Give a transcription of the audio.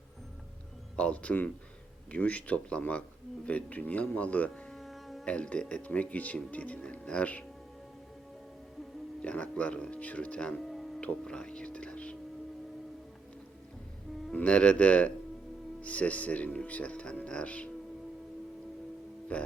Altın, gümüş toplamak ve dünya malı elde etmek için didinenler, yanakları çürüten toprağa girdiler. Nerede seslerini yükseltenler ve